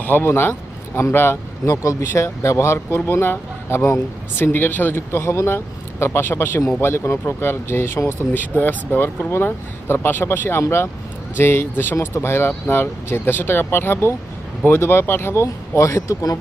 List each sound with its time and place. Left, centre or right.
0.0 s speech: left
1.6 s speech: left